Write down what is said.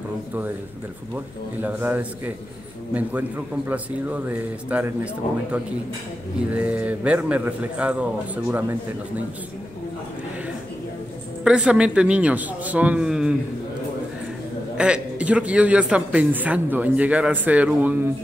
Producto del fútbol. Y la verdad es que me encuentro complacido de estar en este momento aquí y de verme reflejado seguramente en los niños. Precisamente niños, son... yo creo que ellos ya están pensando en llegar a ser un